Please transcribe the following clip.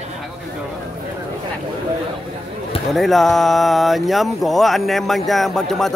Còn đây là nhóm của anh em ban trong ban.